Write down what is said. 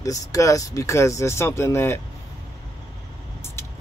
Discuss because there's something that